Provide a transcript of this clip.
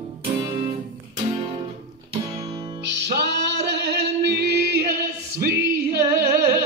Šarenije svije.